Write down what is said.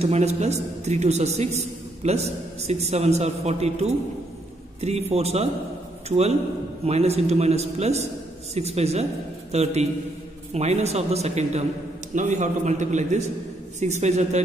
Minus plus 3 2s are 6 plus 6 7s are 42, 3 4s are 12, minus into minus plus 6 5s are 30, minus of the second term. Now we have to multiply this. 6 5s are 30.